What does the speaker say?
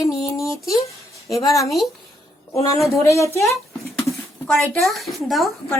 নিয়ে নিয়েছি। এবার আমি উনানো ধরে গেছে, কড়াইটা দাও।